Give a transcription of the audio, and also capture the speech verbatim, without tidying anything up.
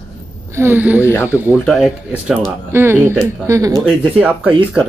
और वो यहाँ पे गोल्ड का एक extra ring type का, वो जैसे आपका यूज कर।